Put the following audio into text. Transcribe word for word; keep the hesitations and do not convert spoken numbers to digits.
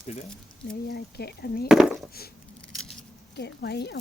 Bitte? เดี๋ยวยายแกะอันนี้ แกะไว้เอา